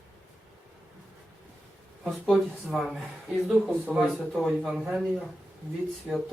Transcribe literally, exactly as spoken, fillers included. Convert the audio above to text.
Господь з вами. І з Духом Твоїм. Слова Святого Євангелія від Святого.